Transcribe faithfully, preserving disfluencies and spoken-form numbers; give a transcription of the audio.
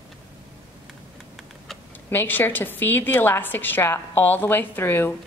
Make sure to feed the elastic strap all the way through.